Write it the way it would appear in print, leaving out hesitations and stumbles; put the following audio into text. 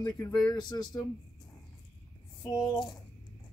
The conveyor system, full.